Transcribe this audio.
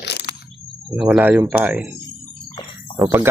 Nawala yung pain. So, pag